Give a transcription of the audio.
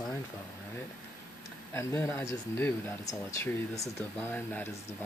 Seinfeld, right? And then I just knew that it's all a tree. This is divine, that is divine.